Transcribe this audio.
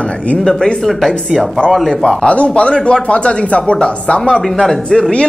இந்த பிரைஸ்ல டைப் சியா பரவாயில்லையப்பா, அதுவும் 18 watt fast charging சப்போர்ட்டா செம்ம அப்படின்னு தான் இருந்துச்சு.